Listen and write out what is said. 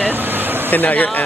And now you're